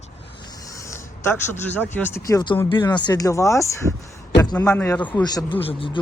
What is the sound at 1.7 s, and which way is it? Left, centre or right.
Speech, centre.